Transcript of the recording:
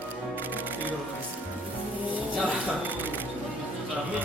드리도록 하겠습니다. 자.